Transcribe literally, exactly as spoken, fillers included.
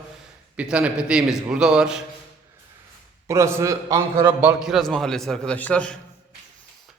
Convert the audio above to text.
Bir tane peteğimiz burada var. Burası Ankara Balkiraz Mahallesi arkadaşlar.